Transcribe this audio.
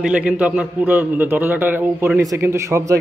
দিলে কিন্তু আপনার পুরো দরজাটার উপরে নিচে কিন্তু সব জায়গায়।